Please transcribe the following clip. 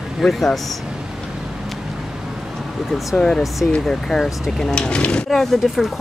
With us. You can sort of see their car sticking out. What are the different